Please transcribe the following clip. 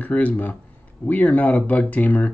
Charisma. We are not a bug tamer.